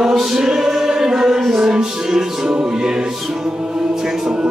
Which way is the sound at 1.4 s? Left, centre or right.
Centre.